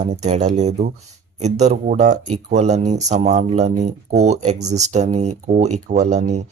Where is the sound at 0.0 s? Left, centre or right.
Right.